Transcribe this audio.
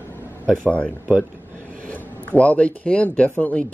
I find. But while they can definitely